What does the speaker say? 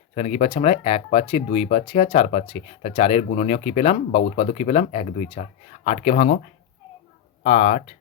সেখানে কী পাচ্ছি আমরা? 1 পাচ্ছি, 2 পাচ্ছি আর 4 পাচ্ছি। তা 4-এর গুণনীয়ক কী পেলাম বা উৎপাদক কী পেলাম? 1, 2, 4। 8কে ভাঙো, 8।